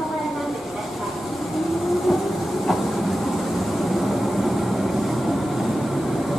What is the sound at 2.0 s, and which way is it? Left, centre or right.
Train, centre.